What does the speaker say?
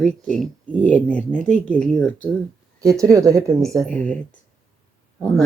Yiyenlerine de geliyordu. Getiriyordu hepimize. Evet. Ondan.